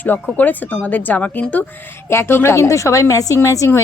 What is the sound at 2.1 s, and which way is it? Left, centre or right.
A woman's voice, left.